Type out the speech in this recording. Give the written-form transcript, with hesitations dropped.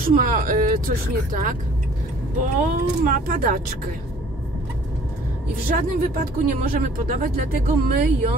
Ma coś nie tak, bo ma padaczkę. I w żadnym wypadku nie możemy podawać, dlatego my ją